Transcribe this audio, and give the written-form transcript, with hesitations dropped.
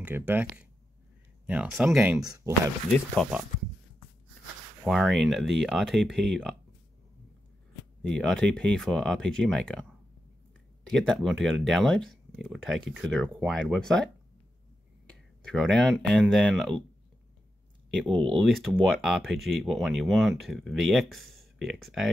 Go back. Now, some games will have this pop-up requiring the RTP for RPGMaker. To get that, we want to go to downloads. It will take you to the required website. Scroll down, and then it will list what RPG, what one you want, VX, VXA.